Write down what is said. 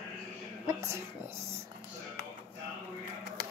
What's this?